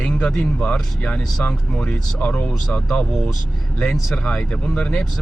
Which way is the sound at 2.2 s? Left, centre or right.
Left.